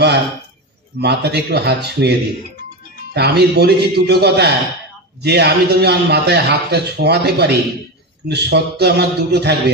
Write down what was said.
আবার মাথাটা একটু হাত ছুঁয়ে দিন। তা আমি বলেছি দুটো কথা, যে আমি তুমি আমার মাথায় হাতটা ছোঁয়াতে পারি, কিন্তু সত্য আমার দুটো থাকবে।